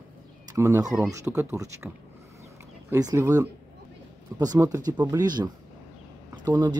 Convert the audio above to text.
Монохром, штукатурочка. Если вы посмотрите поближе, то оно